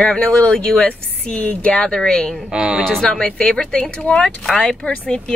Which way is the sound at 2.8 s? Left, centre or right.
Centre.